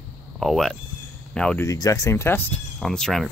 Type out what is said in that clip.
All wet. Now we'll do the exact same test on the ceramic.